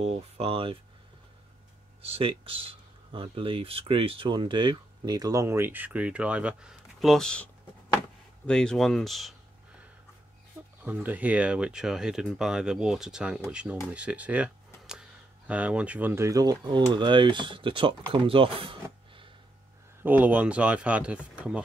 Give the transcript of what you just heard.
4, 5, 6, I believe, screws to undo. Need a long reach screwdriver, plus these ones under here, which are hidden by the water tank, which normally sits here. Once you've undone all of those, the top comes off. All the ones I've had have come off.